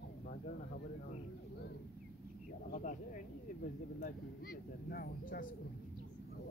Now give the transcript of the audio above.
ما قلنا خبرې نه یاره خطا شوی نه دی، بس بالله کې. نه، 49 کروڑ۔